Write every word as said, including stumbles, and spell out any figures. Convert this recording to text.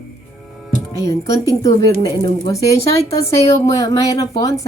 Ayun, konting tubig na inom ko. So, yun, shout out sa'yo, Myra Pons.